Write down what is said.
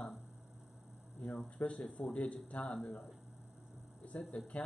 You know, especially a 4-digit time, they're like, is that the county?